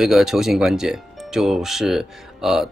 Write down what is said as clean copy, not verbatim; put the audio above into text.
一个球形关节就是。